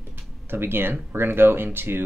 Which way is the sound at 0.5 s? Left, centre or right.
Right.